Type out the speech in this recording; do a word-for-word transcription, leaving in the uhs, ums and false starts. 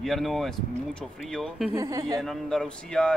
Invierno es mucho frío y en Andalucía.